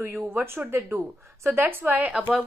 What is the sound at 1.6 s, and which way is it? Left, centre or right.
Speech, right.